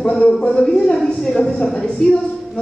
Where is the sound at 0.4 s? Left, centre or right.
Centre.